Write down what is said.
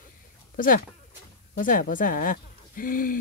보자, 보자, 보자.